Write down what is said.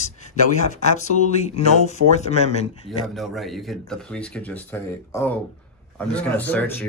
That we have absolutely no Fourth Amendment. You have no right. The police could just say, oh, I'm just going to search you.